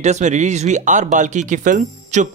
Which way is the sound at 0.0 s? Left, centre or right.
Right.